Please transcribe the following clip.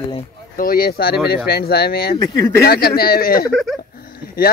तो ये सारे मेरे फ्रेंड्स आए हुए हैं, क्या करने आए हुए हैं यार?